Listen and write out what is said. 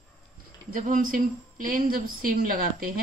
जब हम प्लेन जब सीम लगाते हैं।